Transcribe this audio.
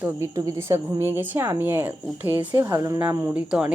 তো বিট্টু বিদিশা ঘুমিয়ে গেছে, আমি উঠে এসে ভাবলাম না মুড়ি তো অনেক।